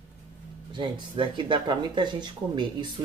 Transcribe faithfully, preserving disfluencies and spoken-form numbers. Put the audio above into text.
Gente, isso daqui dá pra muita gente comer. Isso.